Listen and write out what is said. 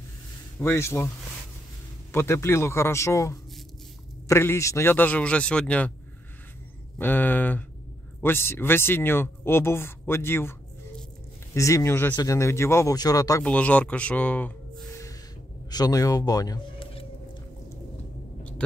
Вийшло. Потепліло хорошо. Прилично. Я даже вже сьогодні ось весінню обув одів. Зимню вже сьогодні не одівав, бо вчора так було жарко, що ну його в баню.